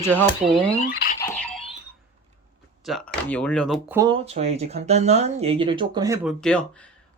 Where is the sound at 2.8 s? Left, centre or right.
Centre.